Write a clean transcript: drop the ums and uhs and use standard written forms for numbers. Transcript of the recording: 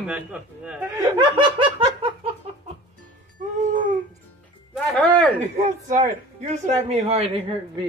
Back up for that. That hurt! Sorry, you slapped me hard, it hurt me.